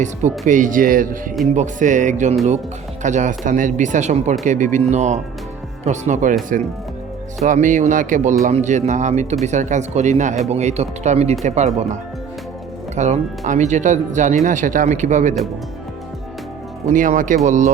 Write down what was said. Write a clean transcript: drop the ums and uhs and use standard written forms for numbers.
Facebook পেজের ইনবক্সে একজন লোক কাজাখস্তানের ভিসা সম্পর্কে বিভিন্ন প্রশ্ন করেছেন। সো আমি ওনাকে বললাম যে না, আমি তো ভিসার কাজ করি না এবং এই তথ্যটা আমি দিতে পারবো না, কারণ আমি যেটা জানি না সেটা আমি কিভাবে দেব। উনি আমাকে বলল।